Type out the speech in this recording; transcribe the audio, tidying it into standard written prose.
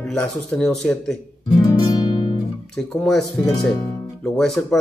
La sostenido 7. ¿Sí? ¿Cómo es? Fíjense, lo voy a hacer para